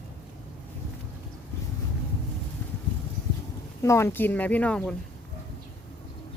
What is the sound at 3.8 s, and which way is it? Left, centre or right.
A woman's voice, centre.